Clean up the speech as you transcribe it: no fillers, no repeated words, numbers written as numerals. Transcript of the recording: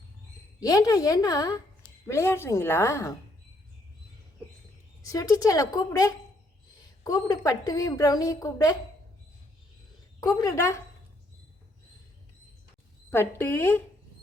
ஏண்டா ஏண்டா விளையாடுறீங்களா? ஸ்வீட்டி செல்லம் கூப்பிடு கூப்பிடு, பட்டுவையும் ப்ரௌனியும் கூப்பிடு கூப்பிடுடா பட்டு.